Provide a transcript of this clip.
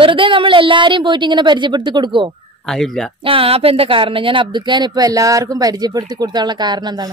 വെറുതെ നമ്മൾ എല്ലാരെയും പോയിട്ട് ഇങ്ങനെ പരിചയപ്പെടുത്തി കൊടുക്കുവോ? ഇല്ല. അപ്പൊ എന്താ കാരണം ഞാൻ അബ്ദുഖാൻ ഇപ്പൊ എല്ലാവർക്കും പരിചയപ്പെടുത്തി കൊടുത്താനുള്ള കാരണം എന്താണ്?